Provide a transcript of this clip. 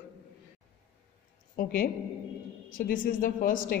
Okay, so this is the first.